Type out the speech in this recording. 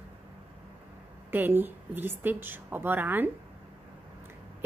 تاني V stitch عبارة عن.